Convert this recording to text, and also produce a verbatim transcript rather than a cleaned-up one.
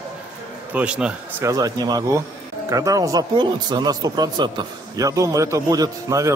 Точно сказать не могу. Когда он заполнится на сто процентов, я думаю, это будет, наверное,